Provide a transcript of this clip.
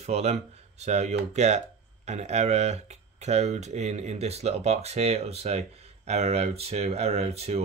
For them. So you'll get an error code in this little box here. It'll say error 02, error 02.